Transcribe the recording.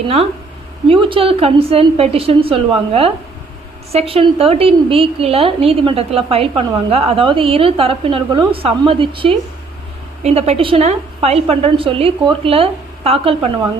Mutual consent petition சொல்லுவாங்க. Section 13B கீழே நீதிமன்றத்தில் ஃபைல் பண்ணுவாங்க. அதாவது இரு தரப்பினர்களும் சம்மதித்து இந்த பெட்டிஷனை ஃபைல் பண்ணுறேன்னு சொல்லி கோர்ட்டில் தாக்கல் பண்ணுவாங்க.